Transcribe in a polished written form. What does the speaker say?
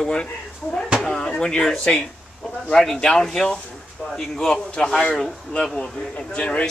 When you're, say, riding downhill, you can go up to a higher level of generation.